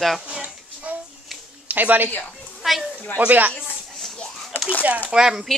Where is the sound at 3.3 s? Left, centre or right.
Right.